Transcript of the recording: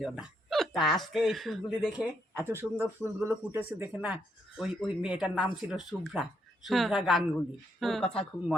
না। তা আজকে এই ফুলগুলি দেখে, এত সুন্দর ফুলগুলো ফুটেছে দেখে না, ওই ওই মেয়েটার নাম ছিল শুভ্রা, শুভ্রা গাঙ্গুলি, ওর কথা খুব।